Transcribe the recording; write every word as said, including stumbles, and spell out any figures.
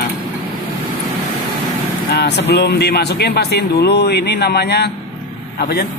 Nah, sebelum dimasukin pastiin dulu ini namanya apa, Jan?